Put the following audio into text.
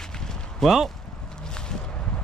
Well,